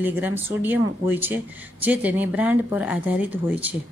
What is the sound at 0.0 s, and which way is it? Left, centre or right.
Speech, centre.